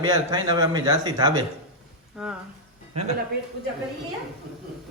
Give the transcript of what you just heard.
બે થઈને હવે અમે જાસી ધાબે. હા. હે ને? પેલા પેટ પૂજા કરી લઈએ.